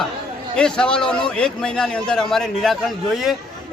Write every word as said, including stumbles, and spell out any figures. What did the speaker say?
એ સવાલોનું એક મહિનાની અંદર અમારે નિરાકરણ જોઈએ.